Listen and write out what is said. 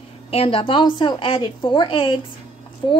And I've also added 4 eggs, 4